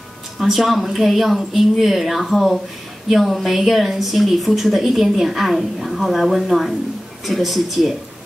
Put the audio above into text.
啊，希望我们可以用音乐，然后用每一个人心里付出的一点点爱，然后来温暖这个世界。